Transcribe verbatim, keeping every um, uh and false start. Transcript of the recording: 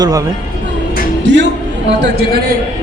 ভাবে। ডিউক অর্থাৎ যেখানে।